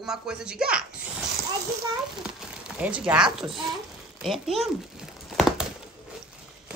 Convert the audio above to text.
Uma coisa de gatos. É de gato. É de gatos? É. É mesmo?